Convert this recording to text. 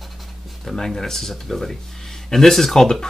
The magnetic susceptibility. And this is called the